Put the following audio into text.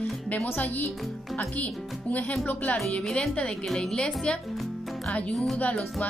Vemos aquí un ejemplo claro y evidente de que la iglesia ayuda a los más